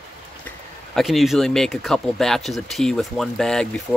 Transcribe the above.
I can usually make a couple batches of tea with one bag before